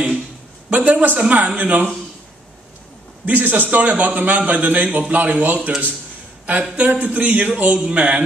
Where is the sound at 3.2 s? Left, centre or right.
Right.